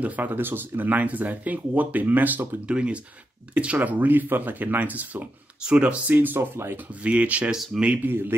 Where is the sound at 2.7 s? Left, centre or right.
Centre.